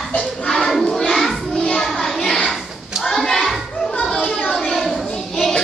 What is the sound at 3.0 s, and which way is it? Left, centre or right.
Children playing, centre.